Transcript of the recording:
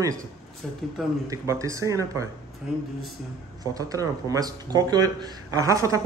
Insta? 70 mil. Tem que bater 100, né, pai? Fé em Deus, sim. Falta trampo. Mas qual que é... A Rafa tá